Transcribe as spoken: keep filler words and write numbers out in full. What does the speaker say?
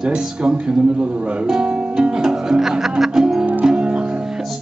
Dead skunk in the middle of the road.